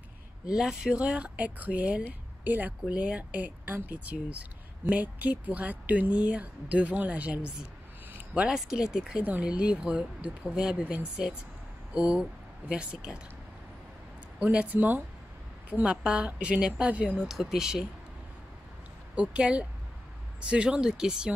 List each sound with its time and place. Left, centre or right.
0.5 s speech: centre
14.4 s speech: centre
17.3 s speech: centre
19.1 s speech: centre